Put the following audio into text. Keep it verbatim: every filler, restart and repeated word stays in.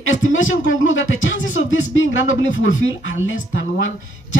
Estimation conclude that the chances of this being randomly fulfilled are less than one.